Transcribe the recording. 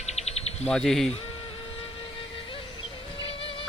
माझी ही.